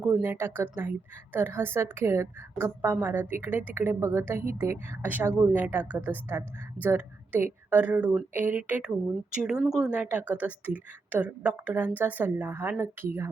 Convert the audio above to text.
गुळण्या टाकत नाहीत, तर हसत खेळत, गप्पा मारत, इकडे तिकडे बघतही ते अशा गुळण्या टाकत असतात. जर ते रडून, इरिटेट होऊन, चिडून गुळण्या टाकत असतील तर डॉक्टरांचा सल्ला हा नक्की घ्यावा.